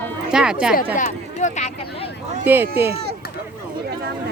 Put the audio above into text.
จ้าจ้าจ้า อยู่กลางกันเลย เต้เต้